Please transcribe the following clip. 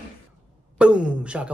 Boom, shaka.